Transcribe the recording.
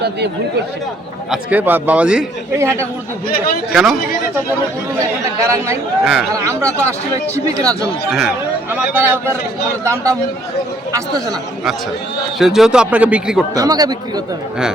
দিয়ে ভুল করছে। আজকে বাবাজি এই হাটে গরু দিয়ে ভুল করছে। কেন? এত বড় গরু এখানটা গারাক নাই। হ্যাঁ। আর আমরা তো আসছি ভাই ছিপি কেনার জন্য। হ্যাঁ। আমার দ্বারা ওদের মানে দামটা আসতেছে না। আচ্ছা, সে যেহেতু আপনাকে বিক্রি করতে হবে। আমাকে বিক্রি করতে হবে। হ্যাঁ।